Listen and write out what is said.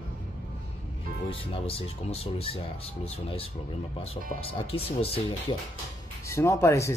Eu vou ensinar vocês como solucionar esse problema passo a passo. Aqui, se vocês aqui, ó, se não aparecer